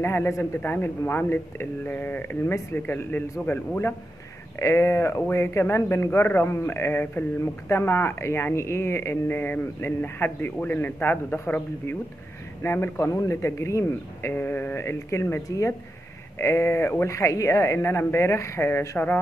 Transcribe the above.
انها لازم تتعامل بمعاملة المثل للزوجة الأولى. وكمان بنجرم في المجتمع يعني إيه ان حد يقول ان التعدد ده خراب البيوت، نعمل قانون لتجريم الكلمة ديت. والحقيقة ان أنا امبارح شرع.